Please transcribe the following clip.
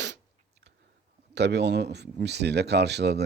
Tabii onu misliyle karşıladı.